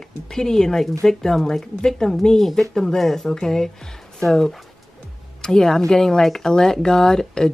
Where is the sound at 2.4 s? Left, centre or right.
Centre.